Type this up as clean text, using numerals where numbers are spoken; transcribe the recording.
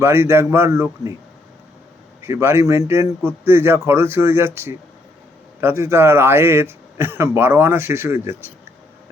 বাড়ি দেখবার লোক নেই। সে বাড়ি মেনটেন করতে যা খরচ হয়ে যাচ্ছে, তাতে তার আয়ের 12 আনা শেষ হয়ে যাচ্ছে।